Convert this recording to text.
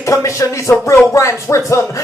Commission, these are real rhymes written.